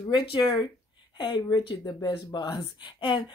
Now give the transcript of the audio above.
Richard. Hey, Richard, the best boss. And